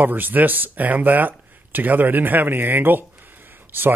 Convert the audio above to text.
Covers this and that together. I didn't have any angle, so